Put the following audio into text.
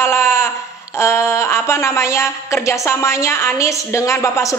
Apa namanya kerjasamanya Anies dengan Bapak Surya.